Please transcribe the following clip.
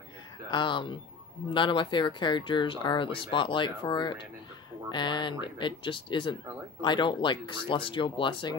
None of my favorite characters are the spotlight for it, and it just isn't, I don't like Celestial Blessing.